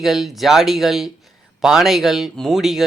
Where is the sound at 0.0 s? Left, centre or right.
Centre.